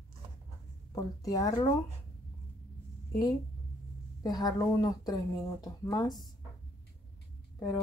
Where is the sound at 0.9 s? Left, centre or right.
Centre.